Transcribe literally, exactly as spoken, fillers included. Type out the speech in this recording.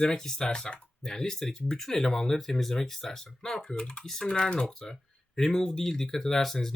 Demek istersem, yani listedeki bütün elemanları temizlemek istersem ne yapıyorum? İsimler nokta remove değil, dikkat ederseniz.